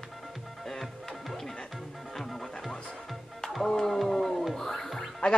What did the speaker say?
Give me that. I don't know what that was. Oh, I got.